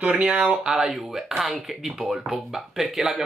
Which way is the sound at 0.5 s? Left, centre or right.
Centre.